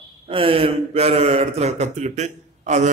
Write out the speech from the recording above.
வேறு இடத்துல கற்றுக்கிட்டு அதை.